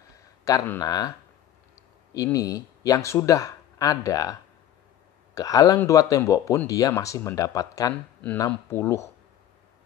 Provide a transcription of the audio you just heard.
Karena ini yang sudah ada kehalang dua tembok pun dia masih mendapatkan 60.